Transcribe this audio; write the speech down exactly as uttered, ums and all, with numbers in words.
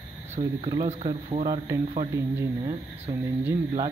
So இது Kirloskar four R ten forty engine. So இந்த engine black.